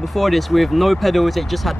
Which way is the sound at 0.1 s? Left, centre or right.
Centre.